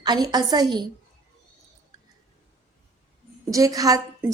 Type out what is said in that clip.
आणि असंही जे खात.